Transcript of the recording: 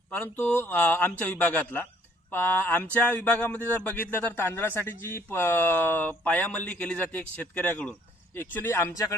परंतु आमच्या विभागातला, आमच्या विभागामध्ये जर बघितलं तर तांदळासाठी जी पायामल्ली केली जाते एक शेतकऱ्याकडून, ॲक्च्युली आमच्याकडे.